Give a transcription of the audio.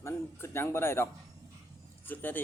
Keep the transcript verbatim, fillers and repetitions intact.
มันคิดหยังบ่ได้ดอก คิดแต่